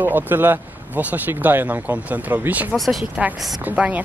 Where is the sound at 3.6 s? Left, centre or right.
Centre.